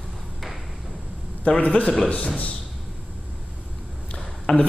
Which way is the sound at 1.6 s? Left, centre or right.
Left.